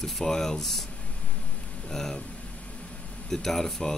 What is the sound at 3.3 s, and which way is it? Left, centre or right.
Speech, centre.